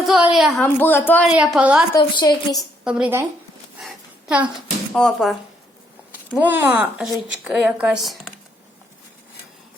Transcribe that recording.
Амбулаторія, амбулаторія, палата ще якісь. Добрий день. Так, опа. Бумажечка якась.